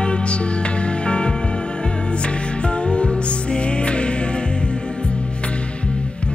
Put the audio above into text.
Righteous own self.